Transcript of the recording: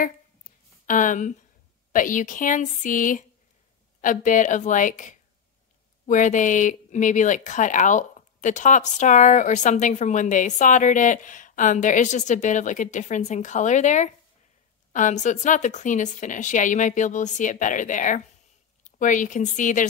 But you can see a bit of like where they maybe like cut out the top star or something from when they soldered it. There is just a bit of like a difference in color there. So it's not the cleanest finish. Yeah, you might be able to see it better there, where you can see there's